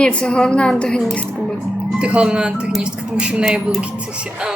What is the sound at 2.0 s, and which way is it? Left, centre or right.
Speech, centre.